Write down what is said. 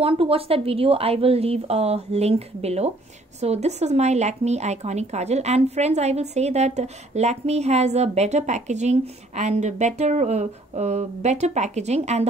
Want to watch that video, I will leave a link below. So this is my Lakme Eyeconic Kajal, and friends, I will say that Lakme has a better packaging and better packaging, and the